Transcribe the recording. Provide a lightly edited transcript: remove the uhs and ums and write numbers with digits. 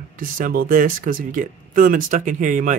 Disassemble this, because if you get filament stuck in here, you might